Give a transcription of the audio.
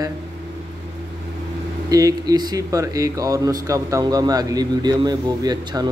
एक इसी पर एक और नुस्खा बताऊंगा मैं अगली वीडियो में, वो भी अच्छा।